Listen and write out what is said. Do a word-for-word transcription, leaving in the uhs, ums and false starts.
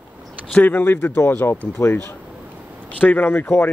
Stephen, leave the doors open, please. Stephen, I'm recording.